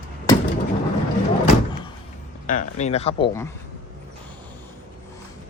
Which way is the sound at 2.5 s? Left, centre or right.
Centre.